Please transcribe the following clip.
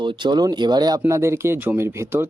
তো চলুন এবারে আপনাদেরকে জমির ভেতর।